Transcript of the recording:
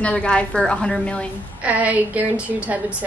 Another guy for 100 million. I guarantee you Ted would say.